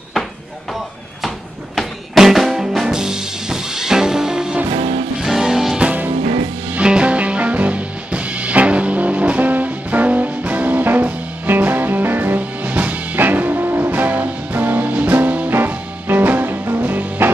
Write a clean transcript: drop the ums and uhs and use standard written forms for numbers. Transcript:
(no speech)